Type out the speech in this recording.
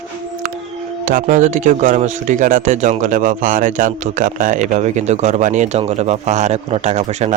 তো আপনারা যদি কেউ গরমের ছুটি কাটাতে জঙ্গলে বা পাহাড়ে যান, তো আপনারা এভাবে কিন্তু ঘর বানিয়ে জঙ্গলে বা পাহাড়ে কোনো টাকা পয়সা না।